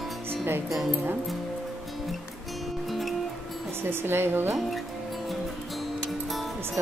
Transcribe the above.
सिलाई करेंगे हम। ऐसे सिलाई होगा। इसका।